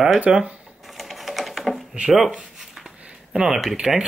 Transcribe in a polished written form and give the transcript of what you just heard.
Buiten. Zo. En dan heb je de crank.